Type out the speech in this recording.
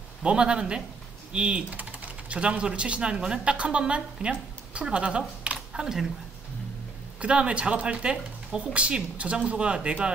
뭐만 하면 돼? 이 저장소를 최신화하는 거는 딱 한 번만 그냥 pull 받아서 하면 되는 거야. 그 다음에 작업할 때 혹시 저장소가 내가